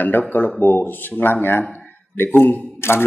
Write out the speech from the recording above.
Giám đốc câu lạc bộ Sông Lam Nghệ An để cùng bàn.